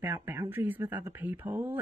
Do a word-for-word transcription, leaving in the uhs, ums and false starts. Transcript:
About boundaries with other people.